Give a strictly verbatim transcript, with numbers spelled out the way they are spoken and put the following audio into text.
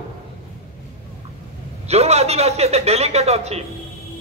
ଯୋଉ ଆଦିବାସୀ ଏତେ ଡେଲିକେଟ ଅଛି।